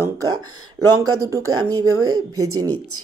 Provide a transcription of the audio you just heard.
লঙ্কা দুটোকে আমি এভাবে ভেজে নিচ্ছি।